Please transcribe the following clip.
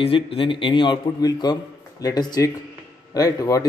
Is it then any output will come? Let us check, right? What